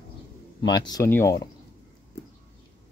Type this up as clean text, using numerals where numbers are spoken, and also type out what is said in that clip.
Matsoniorum.